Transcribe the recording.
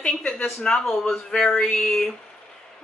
I think that this novel was very